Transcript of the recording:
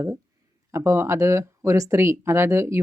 അപ്പോൾ അത് ഒരു സ്ത്രീ, അതായത്.